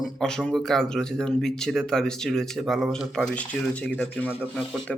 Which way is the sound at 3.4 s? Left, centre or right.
Centre.